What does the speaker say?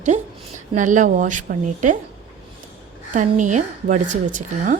நல்லா வாஷ் பண்ணிவிட்டு தண்ணியை வடித்து வச்சுக்கலாம்.